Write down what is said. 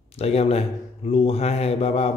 Đây anh em này, Lu 2233.